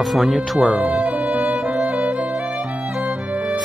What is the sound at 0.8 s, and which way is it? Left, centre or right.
Music, right.